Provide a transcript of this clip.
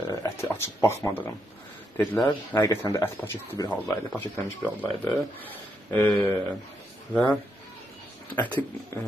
Əti açıb baxmadığını dedilər. Həqiqətən də ət paketli bir halda idi, paketlənmiş bir halda idi. Və əti.